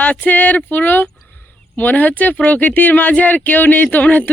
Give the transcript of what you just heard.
গাছের পুরো মনে হচ্ছে প্রকৃতির মাঝে আর কেউ নেই, তোমরা।